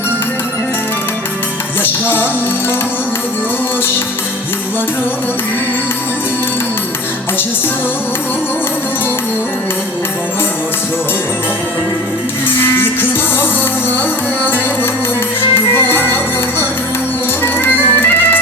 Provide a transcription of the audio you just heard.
Yaşanmış yılların acısı bana sor. Yıkılan yuvaların.